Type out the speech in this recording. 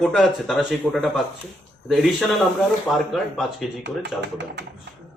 কোটা আছে, তারা সেই কোটাটা পাচ্ছে। এডিশনাল আমরা আরো পার কার্ড 5 কেজি করে চাল প্রদান করছি।